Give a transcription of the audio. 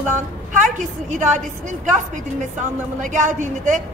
Olan herkesin iradesinin gasp edilmesi anlamına geldiğini de.